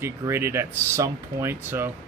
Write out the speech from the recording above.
Get graded at some point, so.